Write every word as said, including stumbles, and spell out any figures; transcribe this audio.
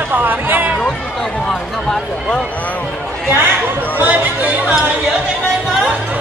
Dạ, mời các chị mời giơ tay lên đó.